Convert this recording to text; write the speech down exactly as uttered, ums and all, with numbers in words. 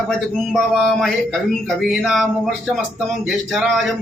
కుంభవామహే కవిం కవీనాముమర్షమస్తమం జ్యేష్ఠరాజం.